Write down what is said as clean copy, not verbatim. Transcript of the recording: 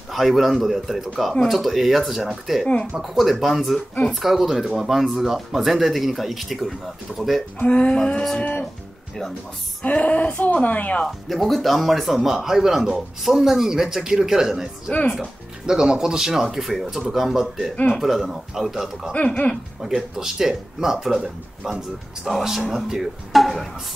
ハイブランドであったりとか、まあ、ちょっとええやつじゃなくて、まあ、ここでバンズを使うことによってこのバンズが、まあ、全体的に生きてくるんだなっていうところで、バンズのスリッポンを選んでます。へえ、そうなんや。で、僕ってあんまりその、まあ、ハイブランドそんなにめっちゃ着るキャラじゃないじゃないですか。だからまあ今年の秋冬はちょっと頑張って、まあ、プラダのアウターとか、まあ、ゲットして、まあ、プラダにバンズちょっと合わせたいなっていう夢があります。